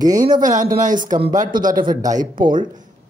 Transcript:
Gain of an antenna is compared to that of a dipole.